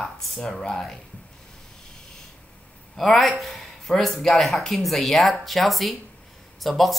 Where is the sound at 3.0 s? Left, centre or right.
Centre.